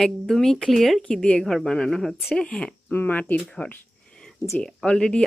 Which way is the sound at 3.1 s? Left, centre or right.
Left.